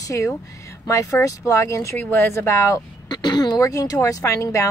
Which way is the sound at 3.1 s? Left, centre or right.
Left.